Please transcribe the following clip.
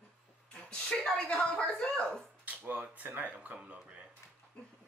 She not even home herself. Well, tonight I'm coming over there.